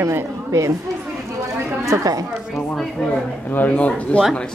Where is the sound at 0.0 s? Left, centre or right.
Right.